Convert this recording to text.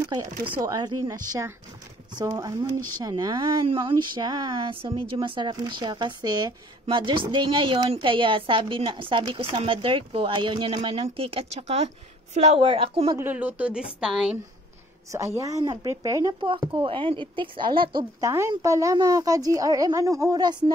Kaya to, so ari na siya. So, amo ni siya nan, mao ni siya. So, medyo masarap na siya kasi Mother's Day ngayon, kaya sabi ko sa mother ko, ayaw niya naman ng cake at saka flower. Ako magluluto this time. So, ayan, nag-prepare na po ako and it takes a lot of time pala, mga ka-GRM. Anong oras na?